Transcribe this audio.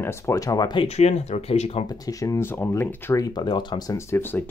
Support the channel by Patreon. There are occasionally competitions on Linktree, but they are time sensitive, so they